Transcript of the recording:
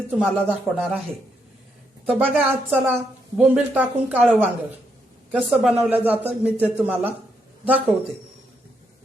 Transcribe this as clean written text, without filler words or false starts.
तुम्हाला दाखवणार आहे. तर बघा, आज चला बोंबील टाकून काळं वांग कसं बनवलं जातं मी ते तुम्हाला दाखवते.